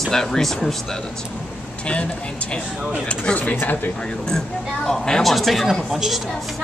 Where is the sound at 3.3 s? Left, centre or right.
Centre.